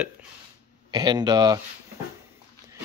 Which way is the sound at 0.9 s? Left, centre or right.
Centre.